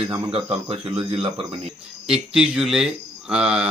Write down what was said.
धामणगाव, तालुका सेलू, जिल्हा परभणी. 31 जुलै.